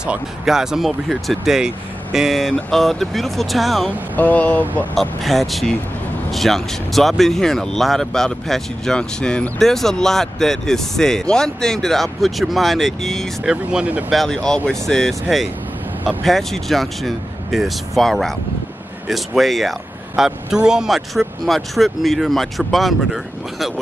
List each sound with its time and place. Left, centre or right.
0.0 s speech: centre
4.2 s speech: centre
4.9 s speech: centre
13.5 s speech: centre
14.1 s speech: centre